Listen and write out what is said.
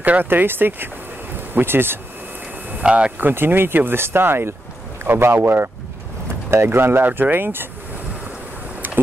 Characteristic, which is a continuity of the style of our GranLarge range,